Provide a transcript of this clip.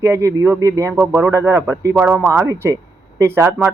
કે જે BOB bank of Baroda દ્વારા ભરતી પાડવામાં આવી છે તે 7 માર્ચ.